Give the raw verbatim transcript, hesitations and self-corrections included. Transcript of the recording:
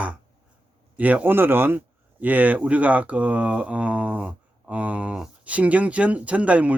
예, 오늘은 예, 우리가 그, 어, 어, 신경 전, 전달.